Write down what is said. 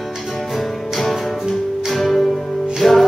(no speech)